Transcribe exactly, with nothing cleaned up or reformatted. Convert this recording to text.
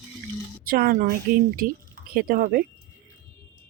চা নয়, green tea খেতে হবে।